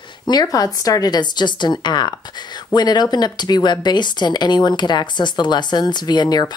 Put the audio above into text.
Nearpod started as just an app. When it opened up to be web-based and anyone could access the lessons via